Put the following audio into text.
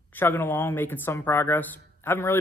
Chugging along, making some progress. I haven't really